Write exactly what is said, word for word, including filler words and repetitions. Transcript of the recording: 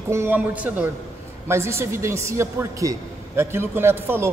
Com o amortecedor. Mas isso evidencia por quê? É aquilo que o Neto falou.